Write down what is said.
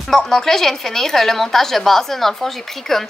Bon, donc là, je viens de finir le montage de base. Dans le fond, j'ai pris comme